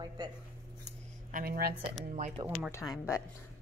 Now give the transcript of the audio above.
Wipe it. I mean, rinse it and wipe it one more time, but.